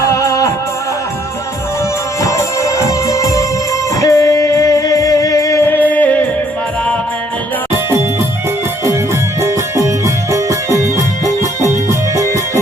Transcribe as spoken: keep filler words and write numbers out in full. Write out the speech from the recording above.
હે મારા મેણિયા.